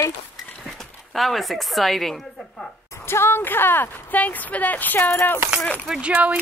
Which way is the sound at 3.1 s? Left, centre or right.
Left.